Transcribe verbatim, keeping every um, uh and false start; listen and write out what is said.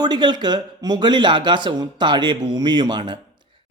ജോഡികൾക്ക് മുകളിൽ ആകാശവും താഴെ ഭൂമിയുമാണ്.